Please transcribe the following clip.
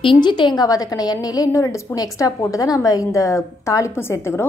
இஞ்சி தேங்காய் வதக்கின எண்ணெயில இன்னும் 2 ஸ்பூன் எக்ஸ்ட்ரா போட்டு தான் நம்ம இந்த தாளிப்பும் சேர்த்துக்கிறோம்.